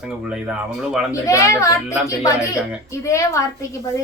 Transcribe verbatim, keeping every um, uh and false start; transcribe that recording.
பசங்க பிள்ளை தான், அவங்களும் வளர்ந்துருக்காங்க, எல்லாம் பெரிய ஆயிருக்காங்க. இதே வார்த்தைக்கு பதில்.